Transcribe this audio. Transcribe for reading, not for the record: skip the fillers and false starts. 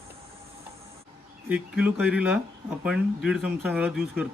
1 kilo कैरीला आपण 1.5 चमचा हळद यूज करतो.